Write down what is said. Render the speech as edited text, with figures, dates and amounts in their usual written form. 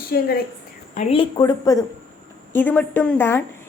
விஷயங்களை அள்ளி கொடுப்பதும் இது மட்டும்தான்.